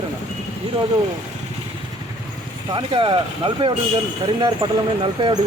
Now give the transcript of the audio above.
ఈరోజు స్థానిక 40వ డివిజన్ కరీంనగర్ పట్టణంలోని 40వ.